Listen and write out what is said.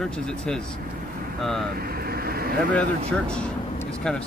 Churches, it's his. And every other church is kind of